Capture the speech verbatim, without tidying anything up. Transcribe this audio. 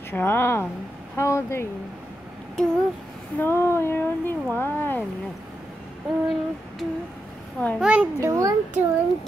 Strong. How old are you? Two. No, you're only one. One, two. One, One, two, one, two, one,